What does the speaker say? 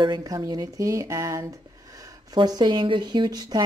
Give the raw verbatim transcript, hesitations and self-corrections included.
Community and for saying a huge thank